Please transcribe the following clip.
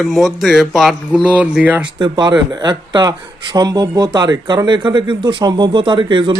মধ্যে পাটগুলো নিয়ে আসতে পারেন, একটা সম্ভাব্য তারিখ। কারণ এখানে কিন্তু সম্ভাব্য তারিখ এই জন্য।